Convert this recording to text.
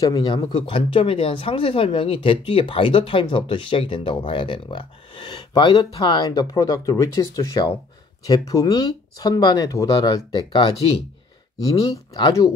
관점이냐면 그 관점에 대한 상세 설명이 that 뒤에 by the time서부터 시작이 된다고 봐야 되는 거야. By the time the product reaches the shelf, 제품이 선반에 도달할 때까지 이미 아주.